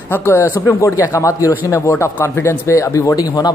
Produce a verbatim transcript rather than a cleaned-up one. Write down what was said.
Supreme court के अहकाम की रोशनी में vote of confidence पे अभी वोटिंग होना।